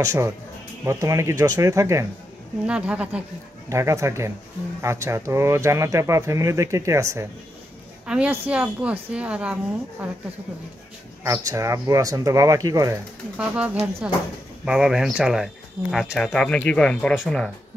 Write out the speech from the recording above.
যশোর। বর্তমানে কি যশোরে থাকেন? না, ঢাকা থাকি। ঢাকা থাকেন। আচ্ছা, তো জান্নাতি আপা ফ্যামিলিতে কে কে আছে? আমি আছি, আব্বু আছে আর আম্মু আর একটা ছোট ভাই। আচ্ছা, আব্বু আছেন। তো বাবা কি করে? বাবা ভ্যান চালায়। বাবা ভ্যান চালায়। আচ্ছা, তো আপনি কি করেন পড়াশোনা?